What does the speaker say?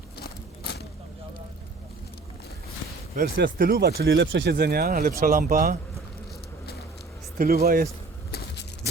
Wersja stylowa, czyli lepsze siedzenia, lepsza lampa. Stylowa jest.